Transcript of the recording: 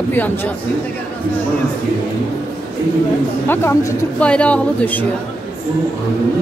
Yapıyor amca. Bak amca Türk bayrağı halı döşüyor.